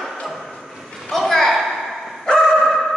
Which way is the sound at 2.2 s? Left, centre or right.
Centre.